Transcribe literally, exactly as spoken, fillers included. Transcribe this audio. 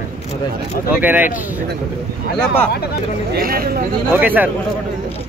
Okay right, okay sir.